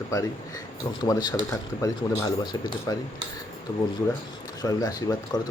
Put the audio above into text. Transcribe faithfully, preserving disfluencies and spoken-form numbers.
পারি এবং তোমাদের সাথে থাকতে পারি, তোমাদের ভালোবাসা পেতে পারি। তো বন্ধুরা, সবাই মিলে আশীর্বাদ করো।